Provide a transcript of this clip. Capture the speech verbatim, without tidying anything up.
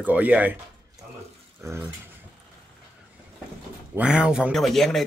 Gọi với ai? À. Wow, phòng cho bà Giang đây.